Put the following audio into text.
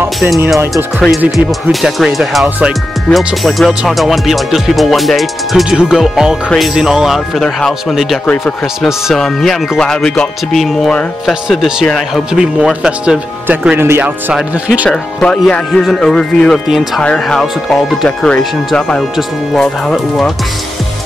Been, you know, like those crazy people who decorate their house, like real talk, I want to be like those people one day who go all crazy and all out for their house when they decorate for Christmas. So yeah, I'm glad we got to be more festive this year, and I hope to be more festive decorating the outside in the future. But yeah, here's an overview of the entire house with all the decorations up. I just love how it looks.